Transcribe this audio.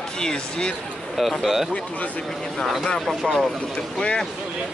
Ездит, потом будет уже заменена. Она попала в ДТП.